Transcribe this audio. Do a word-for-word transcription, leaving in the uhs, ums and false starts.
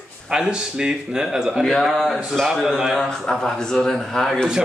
Alles schläft, ne? Also alle Ja, es ist stille Schlaf allein. Nacht, aber wieso denn Hagel? Ich hab